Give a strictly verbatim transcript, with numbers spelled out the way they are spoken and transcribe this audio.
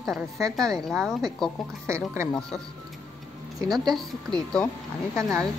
Esta receta de helados de coco casero cremosos. Si no te has suscrito a mi canal,